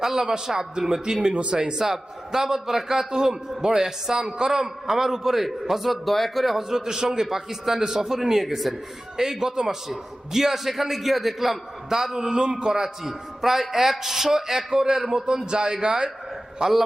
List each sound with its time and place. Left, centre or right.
0.2 s a man's voice: centre
6.6 s a man's voice: centre
8.4 s a man's voice: centre
9.1 s a man's voice: centre
12.2 s a man's voice: right
12.7 s a man's voice: centre